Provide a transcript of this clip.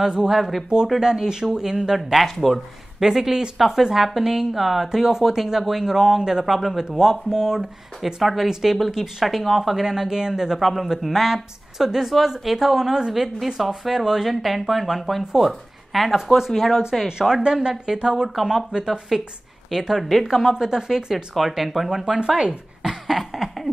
Who have reported an issue in the dashboard. Basically, stuff is happening, 3 or 4 things are going wrong. There's a problem with warp mode, it's not very stable, keeps shutting off again and again. There's a problem with maps. So this was Ather owners with the software version 10.1.4. And of course, we had also assured them that Ather would come up with a fix. Ather did come up with a fix. It's called 10.1.5.